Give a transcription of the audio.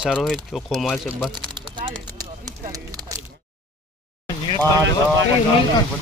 સારો છે, ચોખ્ખો માલ છે. 5, 10, 15, 20.